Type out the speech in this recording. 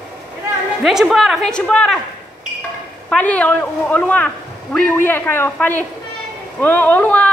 Vem-te embora, vem-te embora. 빨리, 얼른 와. 우리 위에 가요, 빨리. 얼른 와.